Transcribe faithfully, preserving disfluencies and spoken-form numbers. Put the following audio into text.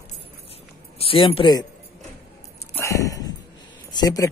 Siempre, siempre.